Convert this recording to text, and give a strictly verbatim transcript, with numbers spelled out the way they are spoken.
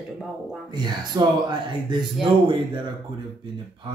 Bawo wam. Yeah, so I, I there's Yeah. no way that I could have been a part.